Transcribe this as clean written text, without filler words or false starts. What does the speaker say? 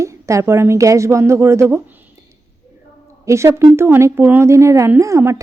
তারপর আমি গ্যাস বন্ধ করে দেবো। এইসব কিন্তু অনেক পুরোনো দিনের রান্না, আমার।